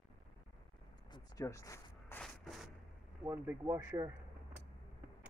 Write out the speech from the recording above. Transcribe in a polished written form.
It's just one big washer.